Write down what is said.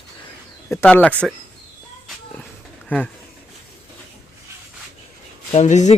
তার লাগছে। হ্যাঁ, কারণ।